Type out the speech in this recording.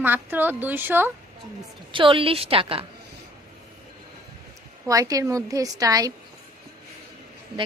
মাত্র 240 টাকা। হোয়াইটের মধ্যে স্ট্রাইপ।